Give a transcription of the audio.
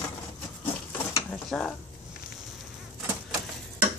Sa.